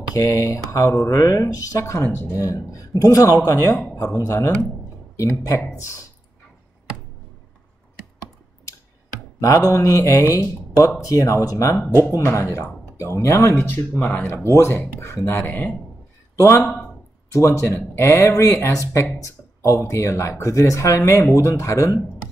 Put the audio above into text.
어떻게 하루를 시작하는지는, 동사 나올 거 아니에요? 바로 동사는 impact. Not only A, but 뒤에 나오지만 뭐뿐만 아니라, 영향을 미칠 뿐만 아니라 무엇에? 그날에. 또한 두 번째는 every aspect of their life. 그들의 삶의 모든 다른.